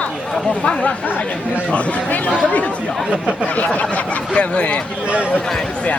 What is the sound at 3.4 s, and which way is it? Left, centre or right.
Speech, left.